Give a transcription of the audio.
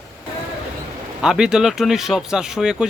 Abid electronic shop, 421।